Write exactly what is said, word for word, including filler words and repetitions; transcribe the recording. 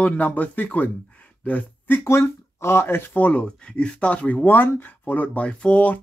Number sequence. The sequence are as follows. It starts with one, followed by four,